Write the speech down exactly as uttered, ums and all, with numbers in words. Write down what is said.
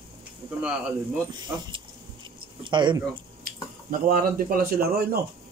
Ito makakalimot. Ah. Kain. Naka-warranty pala sila Roy, no?